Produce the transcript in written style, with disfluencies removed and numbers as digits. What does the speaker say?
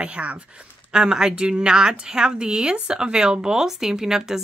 I have. I do not have these available. Stampin' Up! Does